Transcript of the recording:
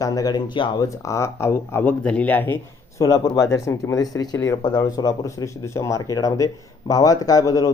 कांदा गाड्यांची आवक झालेली आहे. सोलापूर बाजार समितीमध्ये श्री येरप्पा जावळे सोलापूर श्री सिद्धेश्वर मार्केटमध्ये भावात काय बदल होतो?